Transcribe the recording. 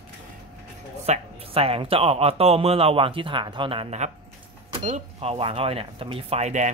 แสงจะออก auto เมื่อเราวางที่ฐานเท่านั้นนะครับ ปึ๊บพอวางเข้าไปเนี่ยจะมีไฟแดง